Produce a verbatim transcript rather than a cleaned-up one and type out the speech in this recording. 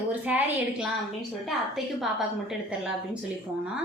ஒரு saree எடுக்கலாம் அப்படின்னு சொல்லிட்டு அத்தைக்கும் பாப்பாவுக்கு மட்டும் எடுத்துடலாம் அப்படின்னு சொல்லி போனோம்.